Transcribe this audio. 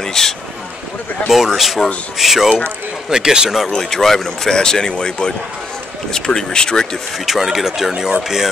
These motors for show. I guess they're not really driving them fast anyway, but it's pretty restrictive if you're trying to get up there in the RPM.